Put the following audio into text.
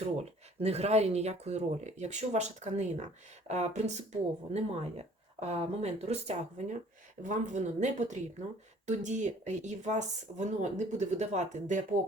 Роль, не грає ніякої ролі. Якщо ваша тканина принципово не має моменту розтягування, вам воно не потрібно, тоді і вас воно не буде видавати, де по.